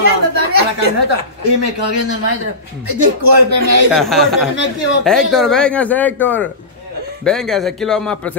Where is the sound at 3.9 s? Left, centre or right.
Centre.